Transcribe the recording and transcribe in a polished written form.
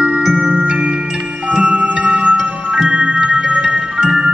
(no speech)